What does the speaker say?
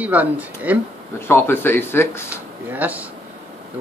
And him. Metropolis 86. Yes.